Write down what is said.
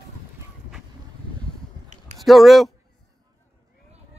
Let's go, Rue.